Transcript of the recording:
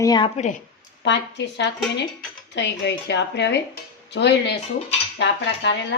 અહીંયા આપણે 5થી 7 મિનિટ થઈ ગઈ છે. આપણે હવે જોઈ લેશું કે આપણા કારેલા.